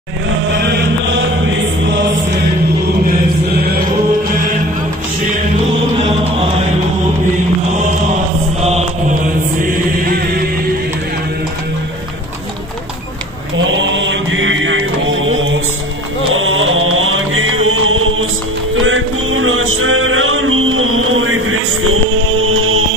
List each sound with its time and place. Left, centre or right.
0.6 s chant: right
8.5 s mantra: right
9.6 s chant: right
13.6 s mantra: right
16.3 s music: right